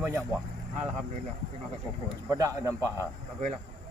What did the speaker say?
Banyak buah. Alhamdulillah. Terima kasih. Pokok sepedak nampak ah. Baguslah.